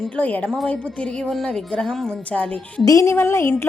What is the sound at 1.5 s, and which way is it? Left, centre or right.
Speech, centre.